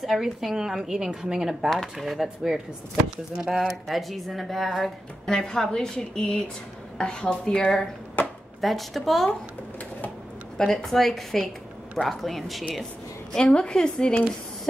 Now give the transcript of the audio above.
Everything I'm eating coming in a bag today. That's weird because the fish was in a bag, veggies in a bag. And I probably should eat a healthier vegetable, but it's like fake broccoli and cheese. And look who's eating.